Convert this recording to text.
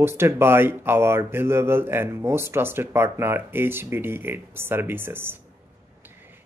Hosted by our valuable and most trusted partner HBD Services.